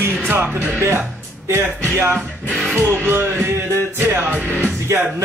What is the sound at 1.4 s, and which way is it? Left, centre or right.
Speech, right.